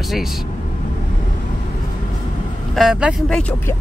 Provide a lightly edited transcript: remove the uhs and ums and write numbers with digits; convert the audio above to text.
Precies. Blijf een beetje op je